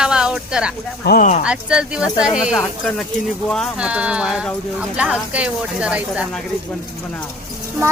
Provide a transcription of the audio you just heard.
Vote करा. हा. आजचाच दिवस आहे. मतदानाचा हक्क नक्की निभवा, मतदान वाया जाऊ देऊ नका. आपला हक्क आहे वोट करायचा. आणि भारताचा नागरिक बना.